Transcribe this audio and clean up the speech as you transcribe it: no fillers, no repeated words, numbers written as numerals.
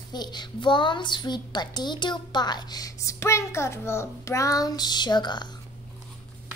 Warm sweet potato pie sprinkled with brown sugar.